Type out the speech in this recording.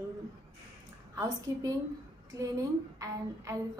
Housekeeping, cleaning and.